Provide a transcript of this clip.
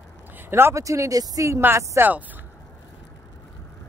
An opportunity to see myself.